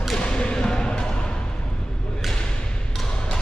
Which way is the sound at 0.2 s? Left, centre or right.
Left.